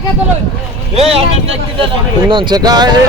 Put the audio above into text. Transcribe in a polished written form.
Nan cheka.